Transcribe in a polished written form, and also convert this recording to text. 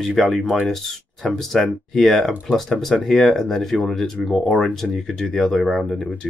value minus 10% here and plus 10% here, and then if you wanted it to be more orange, then you could do the other way around and it would do